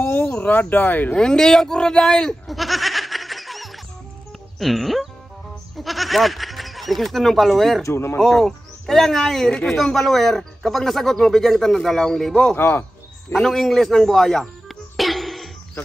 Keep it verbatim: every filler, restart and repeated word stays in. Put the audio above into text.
Crocodile. Hindi yan crocodile. Mm? Dad, request ng follower. Video naman. Oo. Kaya nga eh, request ng follower, kapag nasagot mo, bigyan kita ng dalawang libo. Ah. Anong English ng buhaya?